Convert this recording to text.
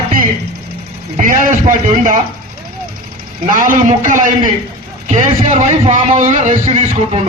Party BRS party ఉందా? 4 ముక్కలైంది. KCR why farm house లో rest తీసుకుంటుండు.